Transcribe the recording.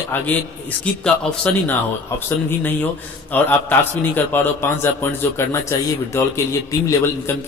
आगे स्किप का ऑप्शन ही ना हो, ऑप्शन भी नहीं हो और आप टास्क भी नहीं कर पा रहे हो। 5000 पॉइंट जो करना चाहिए विड्रॉल के लिए team level income.